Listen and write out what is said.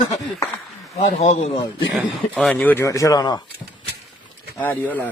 ဘာတော့ကိုတော့ အော်ညီတို့ဒီမှာတစ်ချက်တော့နော် အာဒီရောလာ။